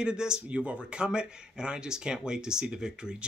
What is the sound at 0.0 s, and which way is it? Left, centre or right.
Speech, centre.